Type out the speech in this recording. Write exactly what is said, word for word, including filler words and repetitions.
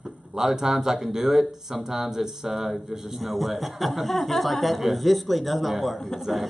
A lot of times I can do it. Sometimes it's uh, there's just no way. It's like that Yeah. logistically does not Yeah, work. Exactly.